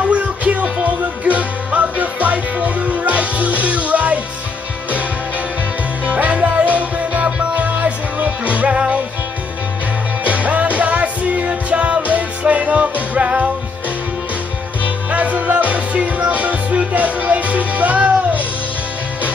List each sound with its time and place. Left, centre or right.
0.1 s music: right
6.0 s music: right
10.2 s music: right
15.0 s music: right